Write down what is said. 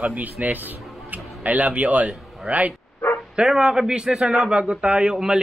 Ka-business. I love you all. Alright. So yun, mga ka-business, ano, bago tayo umalis,